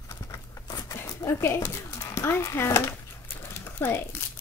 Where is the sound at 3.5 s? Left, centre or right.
Left.